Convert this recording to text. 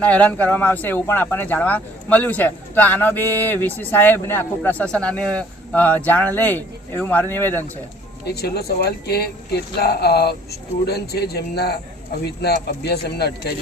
હેરાન કરવામાં આવશે એવું પણ આપણને જાણવા મળ્યું છે. તો આનો બી વીસી સાહેબને આખું પ્રશાસન આને જાણ લે એવું મારું નિવેદન છે. એક છેલ્લો સવાલ કે કેટલા સ્ટુડન્ટ છે જેમના આવી રીતના અભ્યાસ એમના અટકાઈ?